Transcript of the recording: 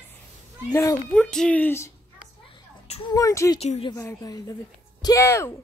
Now, what is 22 divided by 11? 2!